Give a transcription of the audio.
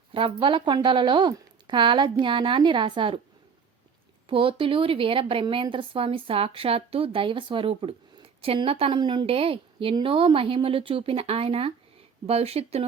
రవ్వల కొండలలో కాలజ్ఞానాన్ని రాశారు. పోతులూరి వీరబ్రహ్మేంద్రస్వామి సాక్షాత్తు దైవ స్వరూపుడు. చిన్నతనం నుండే ఎన్నో మహిమలు చూపిన ఆయన భవిష్యత్తును.